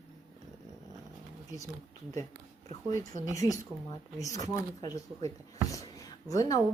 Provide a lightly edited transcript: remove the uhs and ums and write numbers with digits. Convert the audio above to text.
Візьмуть туди. Приходять вони в військкомат. Військкомат каже: "Слухайте, ви на